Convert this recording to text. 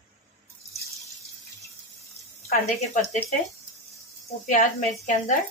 कांदे के पत्ते से वो प्याज मैं इसके अंदर।